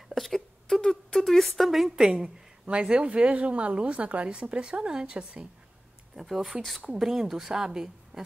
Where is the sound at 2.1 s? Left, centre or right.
Right.